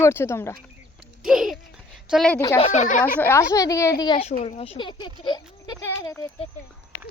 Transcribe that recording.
করছো তোমরা? চলো এদিকে আসো, আসো আসো এদিকে, এদিকে আসো, বলবো আসো।